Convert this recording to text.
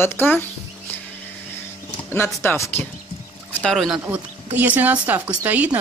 Лотка надставки. Второй, вот если надставка стоит,